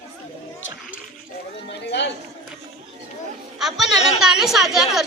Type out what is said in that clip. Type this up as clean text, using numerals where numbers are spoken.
आपण आनंदाने साजरा करतो.